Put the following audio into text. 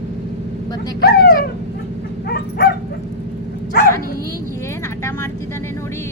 ಬದನೆಕಾಯಿ ಬೀಜ. ಜಾನಿ ಏನು ಆಟ ಮಾಡ್ತಿದ್ದಾನೆ ನೋಡಿ.